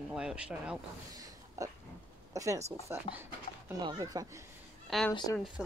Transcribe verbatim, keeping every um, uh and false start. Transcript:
In the way, which don't help. I, I think it's called Fern. I'm not a big fan. Um, I'm still in.